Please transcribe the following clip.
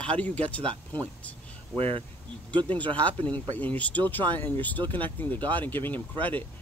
How do you get to that point where good things are happening, but you're still trying and you're still connecting to God and giving Him credit?